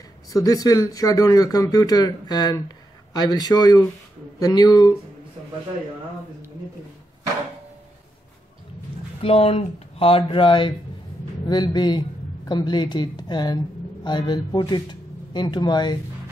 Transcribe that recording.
So this will shut down your computer, and I will show you the new cloned hard drive will be completed, and I will put it into my